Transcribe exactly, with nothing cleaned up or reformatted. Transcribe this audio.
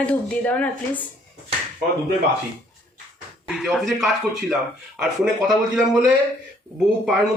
ধূপ দিয়ে দাও না প্লিজ। আমার দুটোই বাসি। অফিসে কাজ করছিলাম আর ফোনে কথা বলছিলাম বলে বউ পায়ের মধ্যে।